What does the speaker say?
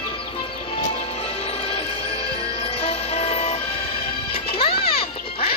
Mom!